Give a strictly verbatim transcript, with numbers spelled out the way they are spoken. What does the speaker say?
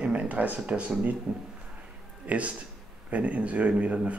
Im Interesse der Sunniten ist, wenn in Syrien wieder eine